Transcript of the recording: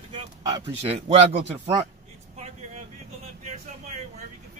I appreciate it. Where I go to the front? You park your vehicle up there somewhere, wherever you can fit.